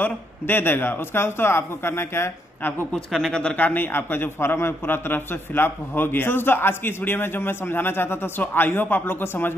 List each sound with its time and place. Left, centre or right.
0.0 s a man's voice: left
2.9 s speech: centre
3.5 s a man's voice: left